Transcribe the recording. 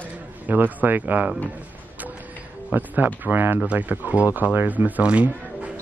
It looks like, what's that brand with like the cool colors? Missoni?